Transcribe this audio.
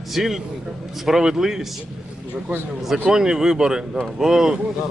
Ціль — справедливість, законні вибори. Да. Бо